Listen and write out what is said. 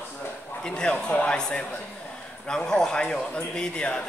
Intel Core i7，然后还有 NVIDIA。